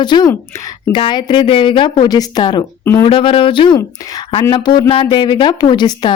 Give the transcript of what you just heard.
రోజు గాయత్రీదేవిగా పూజిస్తారు. మూడవ రోజు అన్నపూర్ణాదేవిగా పూజిస్తారు.